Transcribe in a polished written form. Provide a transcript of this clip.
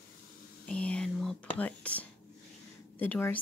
And we'll put the door